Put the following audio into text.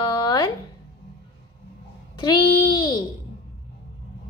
3.